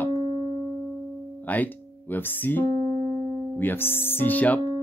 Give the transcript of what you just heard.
Right? We have C, we have C sharp.